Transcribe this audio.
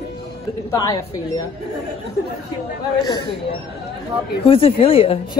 Bye, Ophelia. Where is Ophelia? Who's Ophelia?